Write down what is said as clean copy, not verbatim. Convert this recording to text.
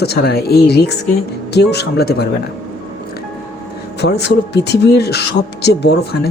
ছাড়া এই রিস্ককে কেউ সামলাতে পারবে না। ফরেক্স হলো পৃথিবীর সবচেয়ে বড়।